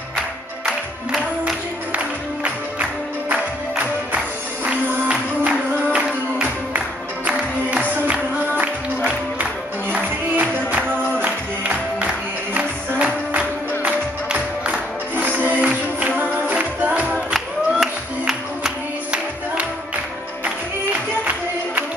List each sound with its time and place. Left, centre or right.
2.0 s music: right
5.4 s music: right
7.2 s music: right
17.3 s music: centre
20.4 s music: right